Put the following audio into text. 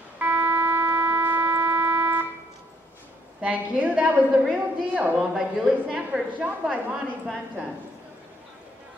Thank you. That was The Real Deal, owned by Julie Sanford, shown by Bonnie Bunton.